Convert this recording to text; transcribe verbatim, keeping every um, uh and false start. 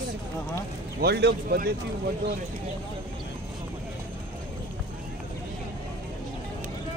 હા, world બધેથી world.